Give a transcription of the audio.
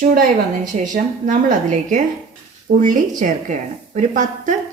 ചൂടായി വന്നതിന് ശേഷം നമ്മൾ അതിലേക്ക് ഉള്ളി ചേർക്കുകയാണ്. ഒരു 10